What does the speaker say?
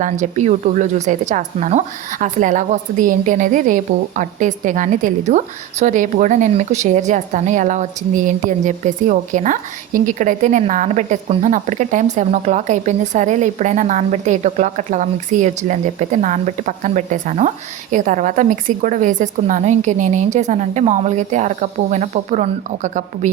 అని చెప్పి యూట్యూబ్లో చూసి అయితే చేస్తున్నాను. అసలు ఎలాగొస్తుంది ఏంటి అనేది రేపు అట్టేస్తే కానీ తెలీదు. సో రేపు కూడా నేను మీకు షేర్ చేస్తాను ఎలా వచ్చింది ఏంటి అని చెప్పేసి, ఓకేనా. ఇంక ఇక్కడైతే నేను నానబెట్టేసుకుంటున్నాను. అప్పటికే టైం 7 o'clock అయిపోయింది. సరేలే ఇప్పుడైనా నానబెడితే 8 o'clock అట్లా మిక్సీ చేయొచ్చులే అని చెప్పి అయితే నానబెట్టి పక్కన పెట్టేశాను. ఇక తర్వాత మిక్సీకి కూడా వేసేసుకున్నాను. ఇంక నేనేం చేశానంటే మామూలుగా అయితే అరకప్పు మినపప్పు, ఒక కప్పు బియ్యం.